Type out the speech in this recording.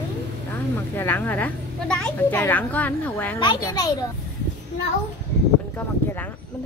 Đó, mặt trời lặn rồi đó. Mặt trời lặn có ánh hào quang lên kìa. Mình coi mặt trời lặn.